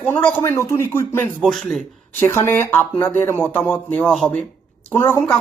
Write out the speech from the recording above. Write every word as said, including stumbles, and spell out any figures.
কোনো রকমের নতুন ইকুইপমেন্টস বসলে সেখানে আপনাদের মতামত নেওয়া হবে। কোনো রকম।